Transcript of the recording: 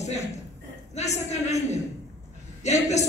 Oferta? Na sacanagem mesmo. E aí o pessoal